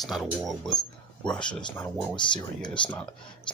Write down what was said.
It's not a war with Russia. It's not a war with Syria. It's not.